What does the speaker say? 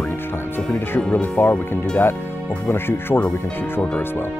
each time. So if we need to shoot really far, we can do that, or if we want to shoot shorter, we can shoot shorter as well.